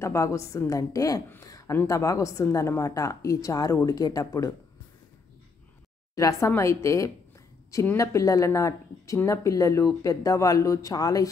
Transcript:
బాగా వస్తుందంటే అంత బాగా వస్తుందన్నమాట ఈ చారు ఉడికేటప్పుడు. రసం అయితే చిన్నపిల్లలు పెద్దవాళ్ళు చాలా.